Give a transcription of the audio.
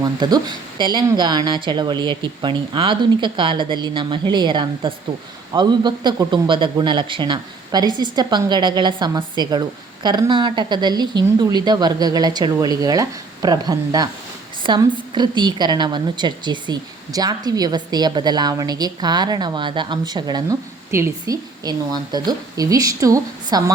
ಎನ್ನುವಂಥದ್ದು. ತೆಲಂಗಾಣ ಚಳವಳಿಯ ಟಿಪ್ಪಣಿ, ಆಧುನಿಕ ಕಾಲದಲ್ಲಿನ ಮಹಿಳೆಯರ ಅಂತಸ್ತು, ಅವಿಭಕ್ತ ಕುಟುಂಬದ ಗುಣಲಕ್ಷಣ, ಪರಿಶಿಷ್ಟ ಪಂಗಡಗಳ ಸಮಸ್ಯೆಗಳು, ಕರ್ನಾಟಕದಲ್ಲಿ ಹಿಂದುಳಿದ ವರ್ಗಗಳ ಚಳುವಳಿಗಳ ಪ್ರಬಂಧ, ಸಂಸ್ಕೃತೀಕರಣವನ್ನು ಚರ್ಚಿಸಿ, ಜಾತಿ ವ್ಯವಸ್ಥೆಯ ಬದಲಾವಣೆಗೆ ಕಾರಣವಾದ ಅಂಶಗಳನ್ನು ತಿಳಿಸಿ ಎನ್ನುವಂಥದ್ದು. ಇವಿಷ್ಟು.